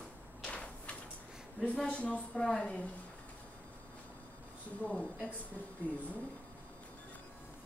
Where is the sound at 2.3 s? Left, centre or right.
Centre.